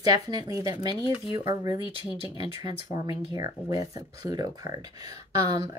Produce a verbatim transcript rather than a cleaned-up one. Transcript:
Definitely that many of you are really changing and transforming here with a Pluto card. Um,